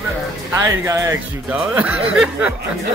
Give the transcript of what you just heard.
I ain't gotta ask you, dog.